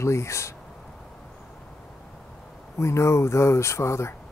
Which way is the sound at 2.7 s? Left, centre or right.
Left.